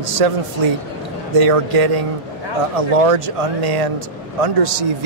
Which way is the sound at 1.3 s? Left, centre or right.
Right.